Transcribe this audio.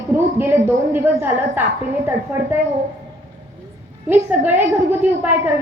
लेकरू गेले 2 दिवस झालं तापेने तडफडतंय हो. मी सगळे घरगुती उपाय.